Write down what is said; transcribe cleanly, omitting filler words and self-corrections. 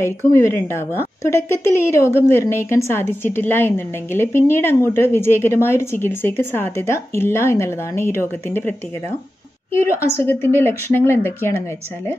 ആയിരിക്കും ഇവരുണ്ടാവുക. തുടക്കത്തിൽ ഈ രോഗം നിർണ്ണയിക്കാൻ സാധിച്ചിട്ടില്ല എന്നുണ്ടെങ്കിൽ പിന്നീട് അങ്ങോട്ട് വിജയകരമായൊരു ചികിത്സയ്ക്ക് സാധ്യത ഇല്ല എന്നുള്ളതാണ് ഈ രോഗത്തിന്റെ പ്രത്യേകത. ഈ ഒരു അസുഖത്തിന്റെ ലക്ഷണങ്ങൾ എന്തൊക്കെയാണെന്ന് വെച്ചാൽ,